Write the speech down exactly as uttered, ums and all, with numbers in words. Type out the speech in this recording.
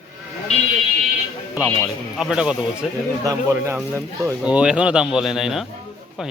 আসসালামু আলাইকুম। আপনারটা কত বলছে? দাম বলে না, আনলাম তো। ও, এখনো দাম বলে নাই না?